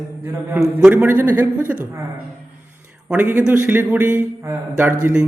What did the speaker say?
যেটা গরিব মানুষের জন্য হেল্প হয়েছে তো? হ্যাঁ। অনেকে কিন্তু শিলিগুড়ি, দার্জিলিং।